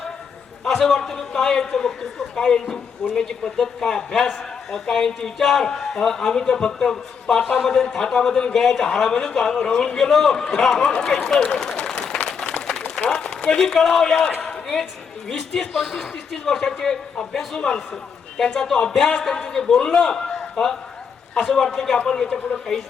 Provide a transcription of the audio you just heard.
असं वाटतं की काय यांचं वक्तृत्व, काय यांची बोलण्याची पद्धत, काय अभ्यास, काय यांचे विचार. आम्ही तर फक्त पाटामध्ये, थाटामध्ये आणि गळ्याच्या हारामध्येच राहून गेलो. आम्हाला काही कळलं हा? कधी कळावं या एक 20, 30, 25, 30, 30 वर्षाचे अभ्यासू माणसं, त्यांचा तो अभ्यास, त्यांचं जे बोलणं, असं वाटतं की आपण याच्या पुढे काहीच.